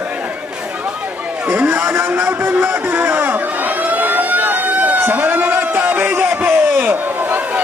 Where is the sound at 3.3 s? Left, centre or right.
Right.